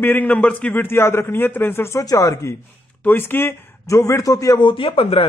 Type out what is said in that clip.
Bearing numbers की width याद रखनी है 6304 की। तो इसकी जो विड्थ होती है वो होती है 15।